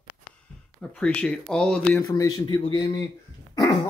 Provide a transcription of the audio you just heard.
I appreciate all of the information people gave me.